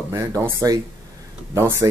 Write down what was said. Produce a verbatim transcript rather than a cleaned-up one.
Man. Don't say, don't say.